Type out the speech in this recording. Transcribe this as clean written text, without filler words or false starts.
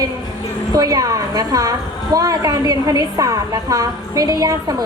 ตัวอย่างนะคะ ว่าการเรียนคณิตศาสตร์นะคะ ไม่ได้ยากเสมอ